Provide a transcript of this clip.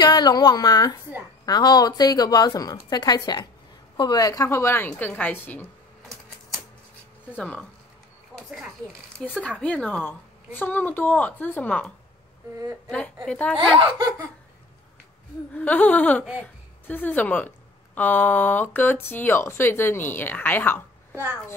喜欢龙王吗？是啊。然后这一个不知道什么，再开起来，会不会看会不会让你更开心？是什么？哦，是卡片。也是卡片哦，送那么多，这是什么？来给大家看。这是什么？哦，歌姬哦，所以这你也还好。对啊。